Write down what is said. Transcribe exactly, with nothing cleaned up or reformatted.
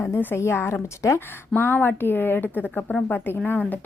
வந்து செய்ய ஆரம்பிச்சிட்டேன். மாவாட்டி எடுத்ததுக்கப்புறம் பார்த்திங்கன்னா வந்துட்டு.